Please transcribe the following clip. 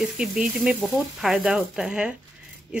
इसके बीज में बहुत फायदा होता है।